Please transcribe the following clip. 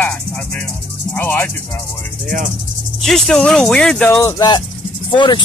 I mean, I like it that way. Yeah. Just a little weird though that Ford.